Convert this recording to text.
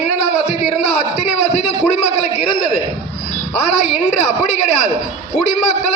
என்னென்ன வசதி இருந்தா அத்தனை வசதி குடிமக்களுக்கு இருந்தது. ஆனா இன்று அப்படி கிடையாது. குடிமக்கள்.